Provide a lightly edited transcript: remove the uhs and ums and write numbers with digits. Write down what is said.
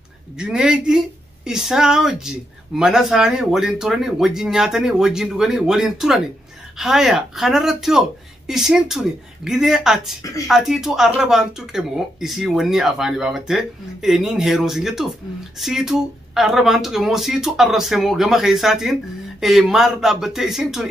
Juneeydi isaa wajji mana isaanii waliin turanii, wajjin nyaatanii, wajjin dhuganii waliin turani. Haya, kanarratti hoo isiin tuni gidee atiitu arrabaan tuqe moo isii wanni afaanii baafattee niin heerumsin jettuuf siitu arrabaan tuqe moo siitu arrabse moo gama keessaatiin maal dhaabbattee isiin tuni?